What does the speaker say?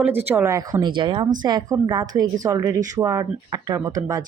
বলে যে চলো এখনই যাই। আমি বলছি এখন রাত হয়ে গেছে অলরেডি 8:15টার মতন বাজে।